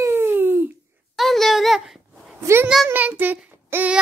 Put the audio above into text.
Allora, finalmente è